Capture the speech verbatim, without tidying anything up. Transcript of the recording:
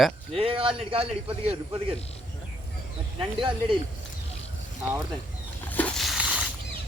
ഏ കാലിനടി കാലിനടി ഇപ്പത്തി കയറി ഇപ്പത്തി കയറി രണ്ട് കാലിന്റെ ഇടയിൽ. ആ, അവിടെ തന്നെ.